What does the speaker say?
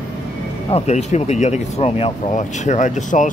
Okay, these people could yell, they could throw me out for all I care. I just saw this.